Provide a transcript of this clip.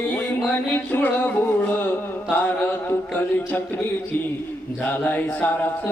मनी चुळबुळ, तार तुटली छत्रीची, झालाय साराच.